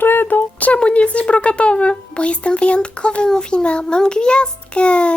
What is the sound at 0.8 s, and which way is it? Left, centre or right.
A child's voice, left.